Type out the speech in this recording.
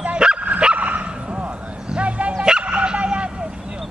Dai, dai, dai, dai, dai, Ante.